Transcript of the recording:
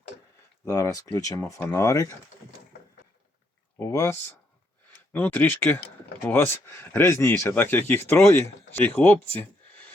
Зараз включимо фонарик. У вас, ну, трішки у вас грязніше, так як їх троє, ще й хлопці.